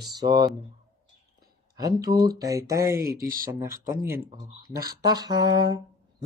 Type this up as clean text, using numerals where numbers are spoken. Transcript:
Sono. Hantuk taytay di shanaqtanyan uq naqtaqa.